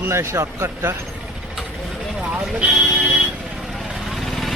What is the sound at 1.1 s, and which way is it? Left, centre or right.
Vehicle, centre.